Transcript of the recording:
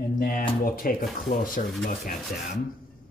And then we'll take a closer look at them.